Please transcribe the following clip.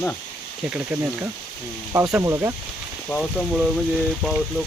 खेकडं कमी आहेत का? पावसामुळं का? पावसामुळं, म्हणजे पाऊस.